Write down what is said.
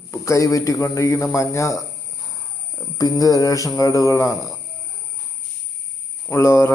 കൈപ്പറ്റിക്കൊണ്ടിരിക്കുന്ന മഞ്ഞ, pink ration കാർഡുകളാണ് ഉള്ളവർ.